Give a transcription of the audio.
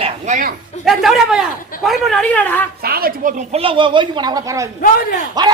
ஏய் தவடியா பையா, குழம்பு அடிக்கிறாடா. சாவச்சு போட்டுரும். புள்ள ஓய்வு போனா கூட பரவாயில்ல. நோவுதுடா.